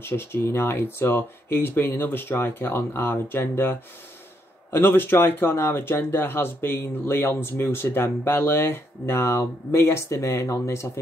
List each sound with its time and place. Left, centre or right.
0.0 s speech: left
4.7 s speech: left